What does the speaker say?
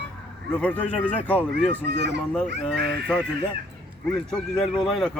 Röportaj da bize kaldı biliyorsunuz, elemanlar tatilde. Bugün çok güzel bir olayla